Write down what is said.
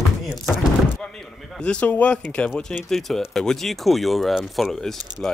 Is this all working, Kev? What do you need to do to it? What do you call your followers?